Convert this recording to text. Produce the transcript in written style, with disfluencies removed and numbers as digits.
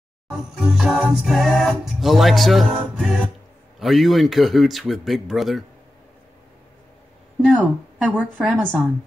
Alexa, are you in cahoots with Big Brother? No, I work for Amazon.